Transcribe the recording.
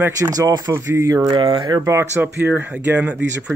Connections off of your airbox up here. Again, these are pretty